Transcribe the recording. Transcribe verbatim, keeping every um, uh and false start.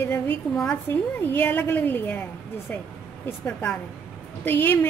रवि कुमार सिंह, ये अलग अलग लिया है जैसे इस प्रकार है। तो ये मैं।